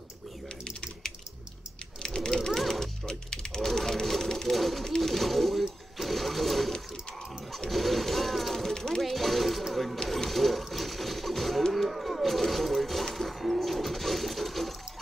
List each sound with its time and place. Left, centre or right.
2.0 s a sound: centre
2.5 s music: centre
3.1 s a sound: centre
4.2 s bird: centre
4.5 s bird: centre
4.8 s sewing machine: centre
7.7 s music: centre
8.7 s music: centre
9.0 s music: centre
10.0 s a sound: centre
13.1 s bird: centre